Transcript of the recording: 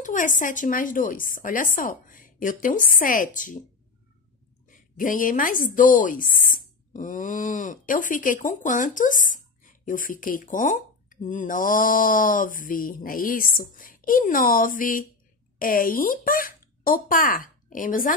Quanto é 7 mais 2? Olha só, eu tenho 7. Ganhei mais 2. Eu fiquei com quantos? Eu fiquei com 9, não é isso? E 9 é ímpar ou par? Hein, meus